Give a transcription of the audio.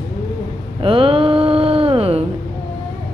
Oh.